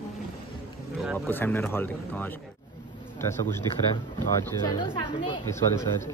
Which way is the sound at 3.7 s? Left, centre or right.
Centre.